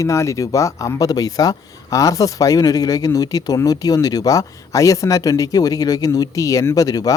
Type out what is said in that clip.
4 രൂപ 50 പൈസ. RSS 5-ന് ഒരു കിലോയ്ക്ക് 191 രൂപ. ISNR 20-ക്ക് ഒരു കിലോയ്ക്ക് 180 രൂപ.